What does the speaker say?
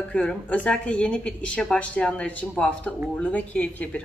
Bakıyorum. Özellikle yeni bir işe başlayanlar için bu hafta uğurlu ve keyifli bir